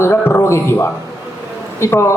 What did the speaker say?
പ്രെറോഗേറ്റീവാണ്. ഇപ്പോൾ.